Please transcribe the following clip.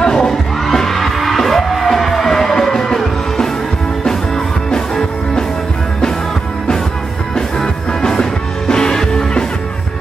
ครับผม